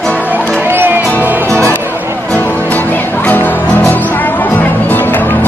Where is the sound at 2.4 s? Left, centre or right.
Left.